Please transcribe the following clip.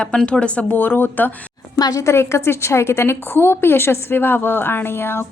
पण थोडंसं बोर होतं. माझी तर एकच इच्छा आहे की त्यांनी खूप यशस्वी व्हावं आणि.